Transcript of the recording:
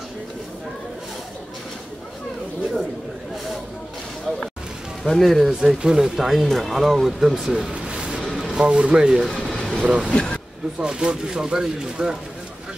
Penêrê, zeytûnê, tehînê, helawe, dimsê, qawirmeyê bira. Du sal gor du sal berê yüzde.